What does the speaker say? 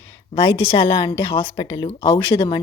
వైద్యశాల అంటే హాస్పిటల్, ఔషధం.